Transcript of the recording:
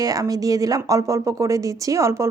আমি দিয়ে দিলাম, অল্প অল্প করে দিচ্ছি, অল্প।